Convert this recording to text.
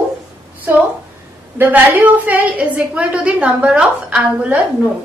So the value of L is equal to the number of angular nodes.